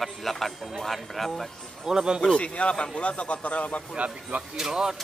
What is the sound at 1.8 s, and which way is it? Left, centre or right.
Speech, right.